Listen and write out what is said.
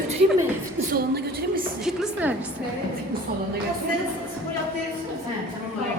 Götüreyim mi? Fitness salonuna götüreyim mi sizi? Fitness neresi? Fitness salonuna götüreyim. Sen spor yaptığın He, tamam.